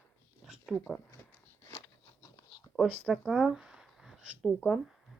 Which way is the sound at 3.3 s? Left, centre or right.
Centre.